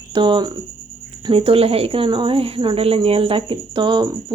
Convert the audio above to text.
ᱛᱚ ᱱᱤᱛᱚᱜ ᱞᱮ ᱦᱮᱡ ᱟᱠᱟᱱᱟ, ᱱᱚᱜᱼᱚᱭ ᱱᱚᱸᱰᱮ ᱞᱮ ᱧᱮᱞ ᱮᱫᱟ ᱛᱚ।